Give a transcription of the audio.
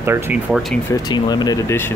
13, 14, 15 limited edition.